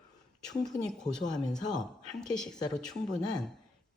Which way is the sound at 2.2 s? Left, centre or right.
Centre.